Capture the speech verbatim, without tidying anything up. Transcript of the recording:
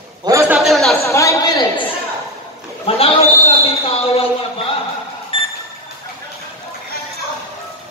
Oras natin last five minutes. Manawag na bitawan niya ba?